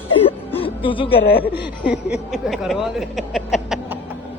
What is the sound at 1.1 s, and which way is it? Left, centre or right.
Speech, left.